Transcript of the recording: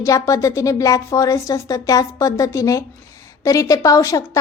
ज्या पद्धतीने black forest असतं त्याच पद्धतीने. तर इथे पाहू शकता.